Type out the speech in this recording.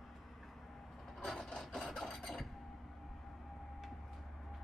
(no speech)